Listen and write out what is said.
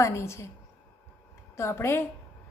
છે. તો આપણે.